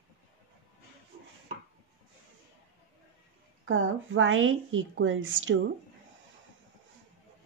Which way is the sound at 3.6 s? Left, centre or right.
Right.